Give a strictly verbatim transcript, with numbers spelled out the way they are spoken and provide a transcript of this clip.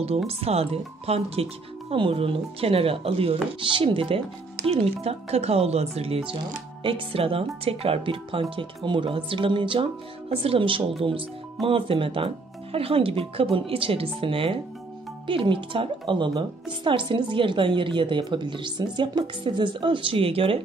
Olduğum sade pankek hamurunu kenara alıyorum. Şimdi de bir miktar kakaolu hazırlayacağım. Ekstradan tekrar bir pankek hamuru hazırlamayacağım. Hazırlamış olduğumuz malzemeden herhangi bir kabın içerisine bir miktar alalım. İsterseniz yarıdan yarıya da yapabilirsiniz. Yapmak istediğiniz ölçüye göre.